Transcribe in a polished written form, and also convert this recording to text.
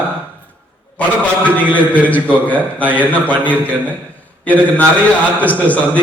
படம் பார்த்து நீங்களே தெரிஞ்சுக்கோங்க நான் என்ன பண்ணியிருக்கேன்னு. எனக்கு நிறைய ஆர்டிஸ்ட சந்தி.